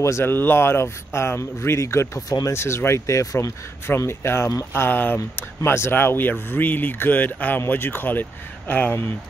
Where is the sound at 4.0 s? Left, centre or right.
Left.